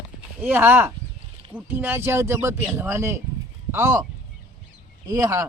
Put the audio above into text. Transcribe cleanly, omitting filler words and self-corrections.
એ હા, કૂટી ના છે જબર પહેલવાને. આવો. એ હા.